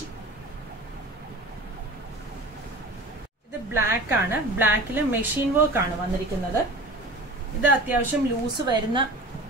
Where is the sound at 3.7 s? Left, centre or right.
Centre.